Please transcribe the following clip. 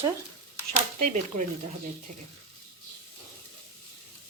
সবটাই বের করে নিতে হবে এর থেকে।